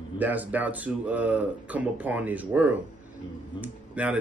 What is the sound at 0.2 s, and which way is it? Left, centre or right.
Speech, centre.